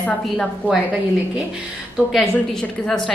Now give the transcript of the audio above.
ऐसा फील आपको आएगा ये लेके। तो casual T shirt के साथ।